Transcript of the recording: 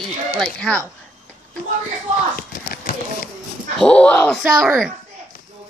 Like how? Oh, that was sour.